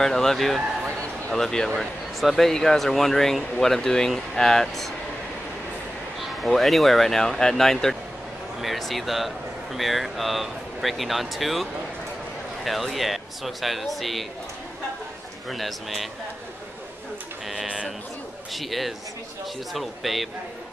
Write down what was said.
I love you. I love you, Edward. So I bet you guys are wondering what I'm doing at, well, anywhere right now at 9:30. I'm here to see the premiere of Breaking Dawn 2. Hell yeah. So excited to see Renesmee. And she is a total babe.